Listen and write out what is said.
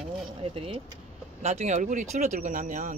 애들이 나중에 얼굴이 줄어들고 나면.